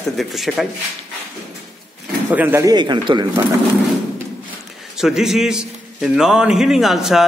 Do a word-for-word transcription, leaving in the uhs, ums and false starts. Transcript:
একটু শেখাই। ওখানে দাঁড়িয়ে এখানে তোলেন পাতা। So this is non healing ulcer.